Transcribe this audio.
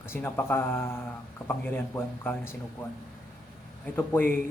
Kasi napaka kapangyarihan po ang kahoy na sinukuan. Ito po ay